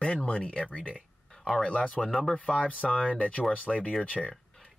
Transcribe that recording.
Money every day. All right, last one. Number 5 sign that you are a slave to your chair.